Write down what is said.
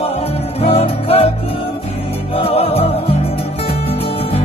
Ka kuhiwa.